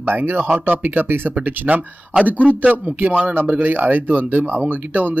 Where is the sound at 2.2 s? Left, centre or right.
Right.